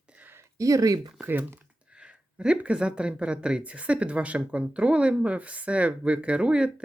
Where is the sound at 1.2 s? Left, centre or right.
Right.